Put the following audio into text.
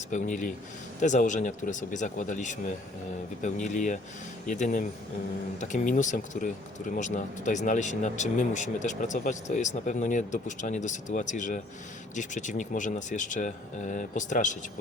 Spełnili te założenia, które sobie zakładaliśmy, wypełnili je. Jedynym takim minusem, który można tutaj znaleźć i nad czym my musimy też pracować, to jest na pewno nie dopuszczanie do sytuacji, że gdzieś przeciwnik może nas jeszcze postraszyć.